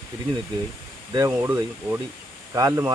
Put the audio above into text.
തിരിഞ്ഞു നിൽക്കുകയും ഇദ്ദേഹം ഓടുകയും ഓടി കാലിൽ.